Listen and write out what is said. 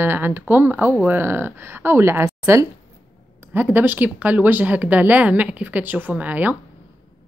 عندكم أو العسل، هكذا باش كيبقى الوجه هكذا لامع كيف كتشوفوا معايا.